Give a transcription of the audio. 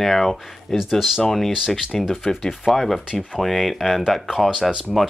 Now is the Sony 16-55 f2.8, and that costs as much